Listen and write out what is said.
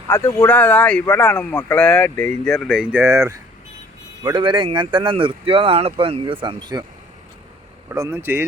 അതുകൂടാതെ ഇവിടാണ് മക്കളെ ഡേഞ്ചർ ഡേഞ്ചർ. ഇവിടെ വരെ ഇങ്ങനെ തന്നെ നിർത്തിയോന്നാണ് ഇപ്പം എനിക്ക് സംശയം. ഇവിടെ ഒന്നും ചെയ്യില്ല.